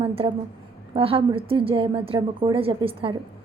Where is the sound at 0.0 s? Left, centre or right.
Right.